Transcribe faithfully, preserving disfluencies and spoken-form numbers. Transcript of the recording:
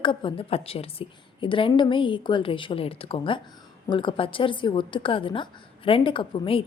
Cup வந்து பச்சரிசி. இது ரெண்டுமே ஈக்குவல் ரேஷியோவில் எடுத்துக்கோங்க. உங்களுக்கு பச்சரிசி ஒத்துக்காதுன்னா ரெண்டு கப்புமே.